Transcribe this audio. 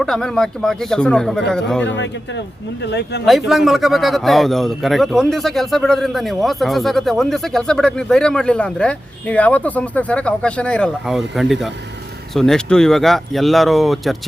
ಆಮೇಲೆ ಬಾಕಿ ಬಾಕಿ ಕೆಲಸ ನೋಡ್ಕೋಬೇಕಾಗುತ್ತೆ. ಮುಂದೆ life long. Life long ಮಲ್ಕೋಬೇಕಾಗುತ್ತೆ. ಹೌದು ಹೌದು ಕರೆಕ್ಟ್. ಇವತ್ತು ಒಂದ್ ದಿವಸ ಕೆಲಸ ಬಿಡೋದ್ರಿಂದ ನೀವು ಸಕ್ಸಸ್ ಆಗುತ್ತೆ. ಒಂದ್ ದಿವಸ ಕೆಲಸ ಬಿಡಕ್ಕೆ ನೀವು ಧೈರ್ಯ ಮಾಡ್ಲಿಲ್ಲ ಅಂದ್ರೆ ನೀವು ಯಾವತ್ತೂ ಸಂಸ್ಥೆಗೆ ಸೇರಕ್ಕೆ ಅವಕಾಶನೇ ಇರಲ್ಲ. ಹೌದು, ಖಂಡಿತ. ಸೊ ನೆಕ್ಸ್ಟು ಇವಾಗ ಎಲ್ಲರೂ ಚರ್ಚೆ.